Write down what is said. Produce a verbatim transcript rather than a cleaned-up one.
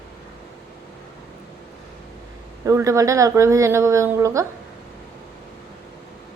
উল্টে পাল্টে লাল করে ভেজে নেবো বেগুনগুলোকে।